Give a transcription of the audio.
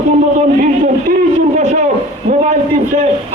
15 জন, 20 জন, 30 জন বসেও মোবাইল টিপছে।